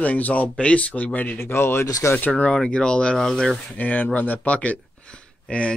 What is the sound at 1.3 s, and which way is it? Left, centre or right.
Speech, left.